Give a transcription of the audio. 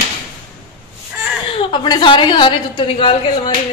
अपने सारे के सारे जूते निकाल के अलमारी में।